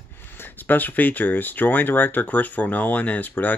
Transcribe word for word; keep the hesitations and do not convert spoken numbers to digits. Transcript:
Special features. Join director Christopher Nolan and his production.